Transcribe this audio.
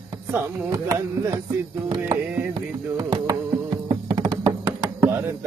සමුගන්න සිදුවේවිදෝ.